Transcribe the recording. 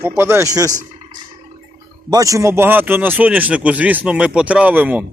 Попадає щось. Бачимо багато на соняшнику, звісно, ми потравимо.